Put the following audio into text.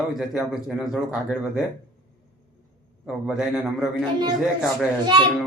જેથી આપણું ચેનલ થોડુંક આગળ વધે. તો બધાને નમ્ર વિનંતી છે કે આપણે ચેનલ.